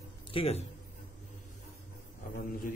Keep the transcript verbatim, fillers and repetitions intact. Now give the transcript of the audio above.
ঠিক আছে? আবার যদি।